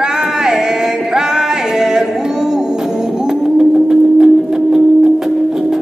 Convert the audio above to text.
Crying, crying, ooh.